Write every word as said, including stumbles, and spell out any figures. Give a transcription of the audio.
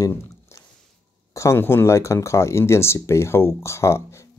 Khang hun lai khan kha Indian sipai ho kha.